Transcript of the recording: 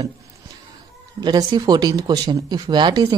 Let us see 14th question. If VAT is